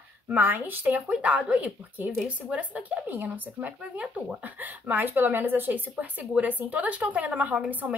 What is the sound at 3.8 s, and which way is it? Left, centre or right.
Speech, right.